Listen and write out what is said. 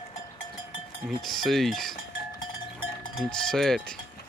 26, 27.